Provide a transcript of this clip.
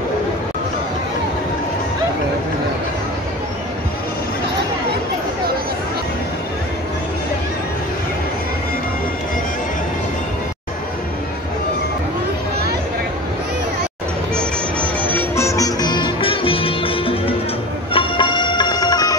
(no speech)